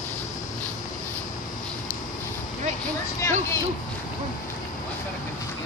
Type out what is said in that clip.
All right, go, go, go.